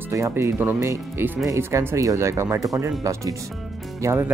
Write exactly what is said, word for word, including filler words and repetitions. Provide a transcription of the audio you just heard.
तो यहाँ पे दोनों में इसमें इसका आंसर ये हो जाएगा mitochondria and plastids. यहाँ पे।